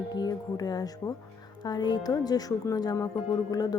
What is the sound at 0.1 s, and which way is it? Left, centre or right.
Speech, left.